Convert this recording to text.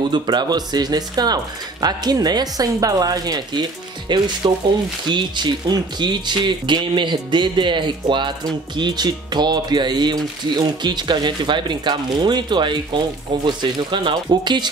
Para vocês nesse canal. Aqui nessa embalagem aqui eu estou com um kit gamer DDR4, um kit top aí, um kit que a gente vai brincar muito aí com vocês no canal. O kit